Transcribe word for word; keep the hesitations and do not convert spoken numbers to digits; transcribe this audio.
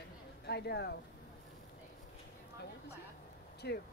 I know. How old is he? Two.